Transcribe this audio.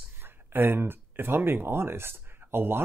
And if I'm being honest, a lot